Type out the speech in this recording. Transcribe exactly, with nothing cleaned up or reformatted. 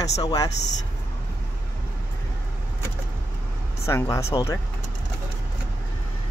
S O S sunglass holder.